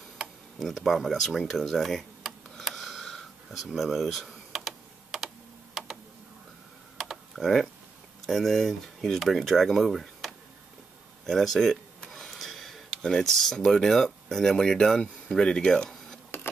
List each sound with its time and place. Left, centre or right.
0.6 s speech: centre
4.3 s typing: centre
5.8 s tick: centre
7.0 s computer keyboard: centre
8.3 s speech: centre
16.3 s a sound: left